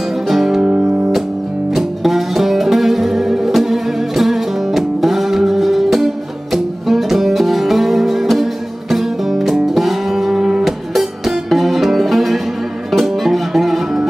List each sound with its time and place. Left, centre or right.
0.3 s music: centre
0.6 s music: right
1.8 s music: centre